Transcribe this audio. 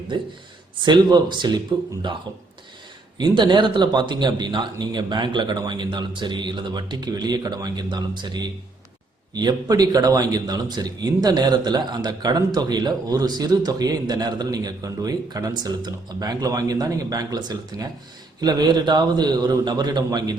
செல்வ செழிப்பு உண்டாகும். இந்த நேரத்தில் பார்த்தீங்க அப்படின்னா நீங்கள் பேங்க்கில் கடன் வாங்கியிருந்தாலும் சரி, இல்லது வட்டிக்கு வெளியே கடன் வாங்கியிருந்தாலும் சரி, எப்படி கடன் வாங்கியிருந்தாலும் சரி, இந்த நேரத்தில் அந்த கடன் தொகையில் ஒரு சிறு தொகையை இந்த நேரத்தில் நீங்கள் கொண்டு போய் கடன் செலுத்தணும். பேங்க்கில் வாங்கியிருந்தால் நீங்கள் பேங்க்கில் செலுத்துங்க, இல்லை வேறு ஏதாவது ஒரு நபரிடம் வாங்கி.